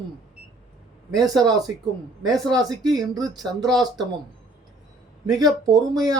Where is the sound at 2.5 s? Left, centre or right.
Centre.